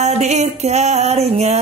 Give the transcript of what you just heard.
Hadir keringat.